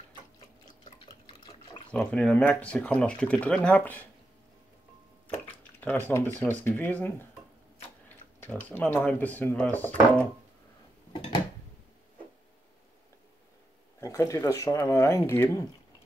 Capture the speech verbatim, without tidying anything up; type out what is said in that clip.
So, wenn ihr dann merkt, dass ihr kaum noch Stücke drin habt, da ist noch ein bisschen was gewesen. Da ist immer noch ein bisschen was. So. Dann könnt ihr das schon einmal reingeben.